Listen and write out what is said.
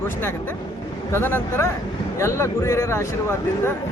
ಘೋಷಣೆ ಆಗುತ್ತೆ. ತದನಂತರ ಎಲ್ಲ ಗುರು ಹಿರಿಯರ ಆಶೀರ್ವಾದದಿಂದ.